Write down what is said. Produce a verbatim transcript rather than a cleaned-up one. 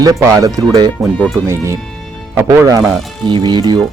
പാലത്തിലൂടെ മുൻപോട്ട് നീങ്ങി. അപ്പോഴാണ് ഈ വീഡിയോ.